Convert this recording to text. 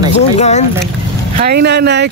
Bungan. Hi, nanay.